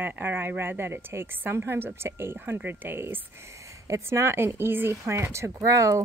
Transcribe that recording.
I read that it takes sometimes up to 800 days. It's not an easy plant to grow.